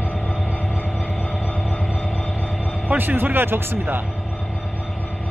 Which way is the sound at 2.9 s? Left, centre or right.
Right.